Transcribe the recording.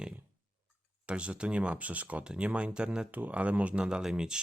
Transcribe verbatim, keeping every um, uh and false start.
Także to nie ma przeszkody. Nie ma internetu, ale można dalej mieć.